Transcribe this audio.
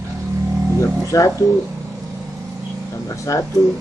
31 tambah 1.